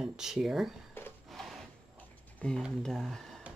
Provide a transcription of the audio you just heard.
Bench here. And